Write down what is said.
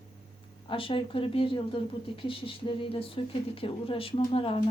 Aşağı yukarı bir yıldır bu dikiş işleriyle söke dike uğraşmama rağmen.